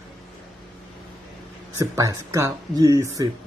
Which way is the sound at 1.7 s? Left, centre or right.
Centre.